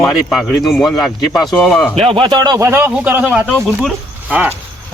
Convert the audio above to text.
મારી પાઘડીનું મોન રાખજે પાછું હવે. લે, ઉભા થો, ઉભા થો. શું કરો છો વાતો ગુરગુર? હા.